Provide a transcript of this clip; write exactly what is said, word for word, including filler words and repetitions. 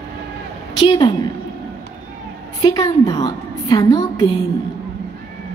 きゅうばんセカンド佐野君。